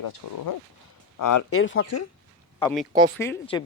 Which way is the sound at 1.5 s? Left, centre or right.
Left.